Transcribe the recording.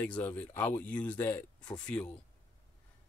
Of it, I would use that for fuel.